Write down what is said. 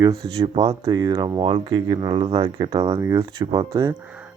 யோசித்து பார்த்து இது நம்ம வாழ்க்கைக்கு நல்லதாக கெட்டதான்னு யோசித்து பார்த்து.